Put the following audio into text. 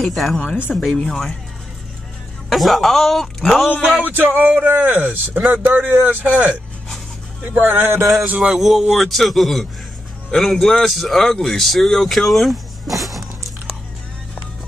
Hate that horn. It's a baby horn. It's an old man. Move out with your old ass and that dirty ass hat. You probably had that hat since like World War II. And them glasses ugly. Serial killer.